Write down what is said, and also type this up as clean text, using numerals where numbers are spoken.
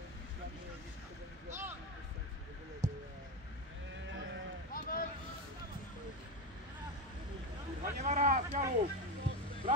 Kurwa, nie ma raz, Jalu!